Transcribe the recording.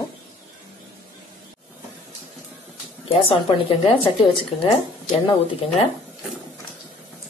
Case on பண்ணிக்கோங்க, சட்டி வச்சுக்கோங்க, எண்ணெய் ஊற்றிக்கோங்க.